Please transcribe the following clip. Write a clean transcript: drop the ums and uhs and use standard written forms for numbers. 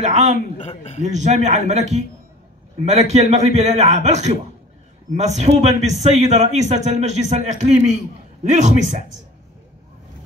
العام للجامعة الملكية المغربية لألعاب القوى، مصحوبا بالسيد رئيسة المجلس الإقليمي للخميسات.